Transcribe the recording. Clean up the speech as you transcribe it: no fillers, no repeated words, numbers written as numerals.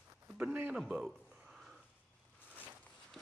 A banana boat.